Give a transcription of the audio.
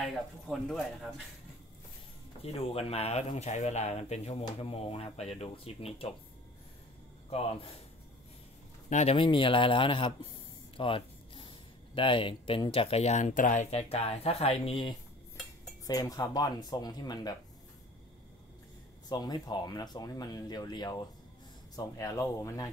กับทุกคนด้วยนะครับ ที่ดูกันมาก็ต้องใช้เวลากันเป็นชั่วโมงชั่วโมงนะครับกว่าจะดูคลิปนี้จบ ก็ น่าจะไม่มีอะไรแล้วนะครับ ก็ได้เป็นจักรยานไตรไกลๆถ้าใครมีเฟรมคาร์บอนทรงที่มันแบบ ทรงไม่ผอมนะทรงที่มันเรียวๆ ทรง aero มันน่า